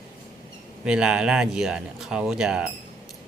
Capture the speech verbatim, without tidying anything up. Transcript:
เวลาล่าเหยื่อเนี่ยเขาจะ